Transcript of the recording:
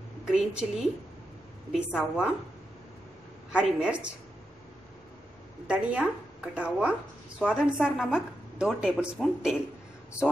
Green chilli पीसा हुआ, हरी मिर्च, धनिया कटा हुआ, स्वाद अनुसार नमक, 2 टेबलस्पून तेल।